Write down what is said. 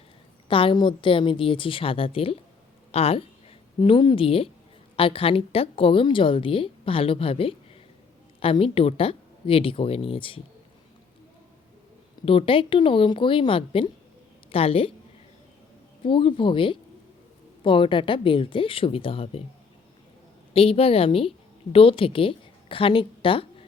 তার মধ্যে আমি দিয়েছি সাদা তেল আর নুন দিয়ে আর খানিকটা গরম জল দিয়ে ভালোভাবে আমি ডোটা রেডি করে নিয়েছি। ডোটা একটু নরম করেই মাখবেন, তাহলে পুর ভরে পরোটাটা বেলতে সুবিধা হবে। এইবার আমি ডো থেকে খানিকটা